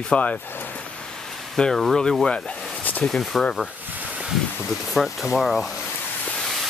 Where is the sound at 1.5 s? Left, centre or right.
Centre.